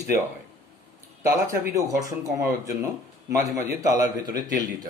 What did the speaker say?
দেওয়া হয়। তালা চাবিরও ঘর্ষণ কমানোর জন্য মাঝে মাঝে তালার ভেতরে তেল দিতে।